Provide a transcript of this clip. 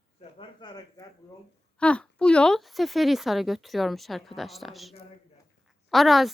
Seferihisar'a gider bu yol. Hah, bu yol Seferihisar'a götürüyormuş arkadaşlar. Arazi.